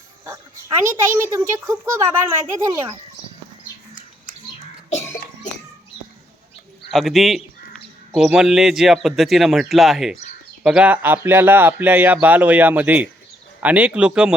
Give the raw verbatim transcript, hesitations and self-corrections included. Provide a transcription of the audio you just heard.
आणि ताई, मी तुमचे खूप खूप आभार मानते. धन्यवाद. अगदी कोमलने ज्या पद्धतीनं म्हटलं आहे, बघा, आपल्याला आपल्या या बालवयामध्ये अनेक लोक.